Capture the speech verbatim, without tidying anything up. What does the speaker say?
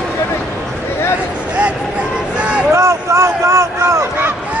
Go, go, go, go!